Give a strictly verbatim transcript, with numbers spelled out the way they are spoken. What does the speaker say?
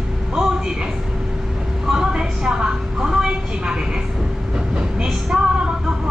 王子です。この電車はこの駅までです。西田原本。